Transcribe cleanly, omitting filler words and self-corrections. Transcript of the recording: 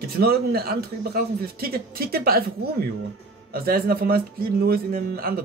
Gibt es hier noch irgendeine andere Überraschung? Vielleicht Tickten bei Alfa Romeo. Also der ist in der Formel 1 geblieben, nur ist in einem anderen.